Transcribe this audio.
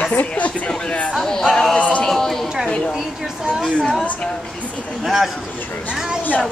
Remember that. Oh, you trying to feed yourself? Huh? Now she's getting Now you gotta.